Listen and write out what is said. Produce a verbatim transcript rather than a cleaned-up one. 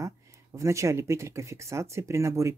В начале петелька фиксации при наборе.